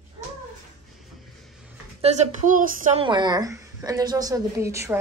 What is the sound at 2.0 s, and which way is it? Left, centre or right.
Speech, right.